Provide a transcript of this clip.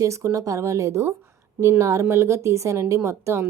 చేసుకున్నా పర్వాలేదు. నేను నార్మల్గా తీసానండి మొత్తం.